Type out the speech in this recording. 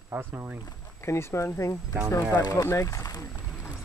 I was smelling. Can you smell anything? It smells Down there I was. like rotten eggs.